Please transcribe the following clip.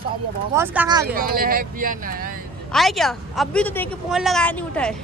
Boss कहाँ आ गया? आए क्या? अब भी तो देखे फोन लगाया नहीं उठाए।